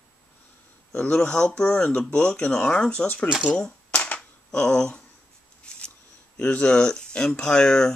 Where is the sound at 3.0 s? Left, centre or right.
Left.